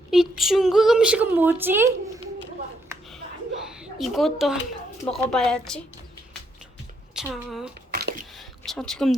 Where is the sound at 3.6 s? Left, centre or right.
Centre.